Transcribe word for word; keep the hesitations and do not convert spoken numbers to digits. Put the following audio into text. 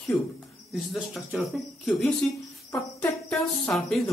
Cube. This is the structure of a cube. You see, প্রত্যেকটা surface.